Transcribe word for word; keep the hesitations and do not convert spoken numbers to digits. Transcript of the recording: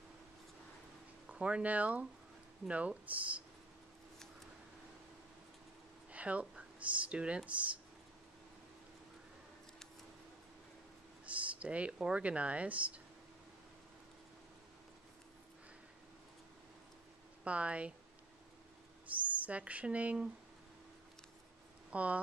Cornell notes help students stay organized by sectioning off.